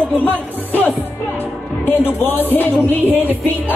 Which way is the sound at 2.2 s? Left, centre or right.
Left.